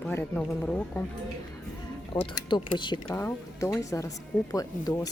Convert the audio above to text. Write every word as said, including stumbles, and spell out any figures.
Перед Новим роком. От хто почекав, той зараз купить до.